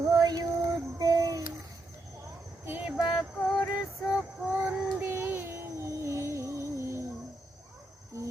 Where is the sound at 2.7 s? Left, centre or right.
Centre.